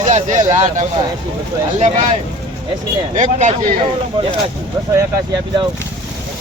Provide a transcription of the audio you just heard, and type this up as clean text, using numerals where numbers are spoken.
છે લાટ આમાં. હાલે ભાઈ. 80 ને 81. 81, 281 આપી દઉં.